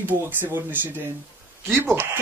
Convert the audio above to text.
Гибург сегодняшний день. Гибург?